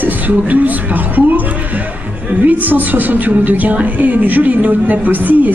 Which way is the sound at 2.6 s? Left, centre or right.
Right.